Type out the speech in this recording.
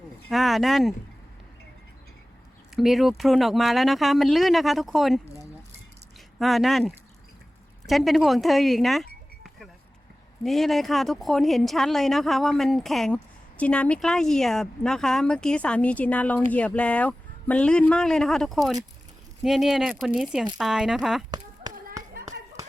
นั่น มีรูพรุนออกมาแล้วนะคะ มันลื่นนะคะทุกคน นั่น ฉันเป็นห่วงเธออยู่อีกนะ นี่เลยค่ะ ทุกคนเห็นชัดเลยนะคะ ว่ามันแข็งจีนาไม่กล้าเหยียบนะคะ เมื่อกี้สามีจีนาลองเหยียบแล้ว มันลื่นมากเลยนะคะ ทุกคน เนี่ยเนี่ยเนี่ยคนนี้เสี่ยงตายนะคะ